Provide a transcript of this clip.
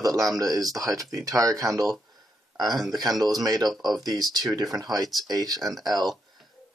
That lambda is the height of the entire candle, and the candle is made up of these two different heights, 8 and L.